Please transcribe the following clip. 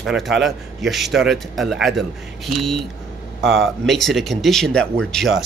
Subhanahu wa ta'ala, yashtarat al-adl. He makes it a condition that we're just.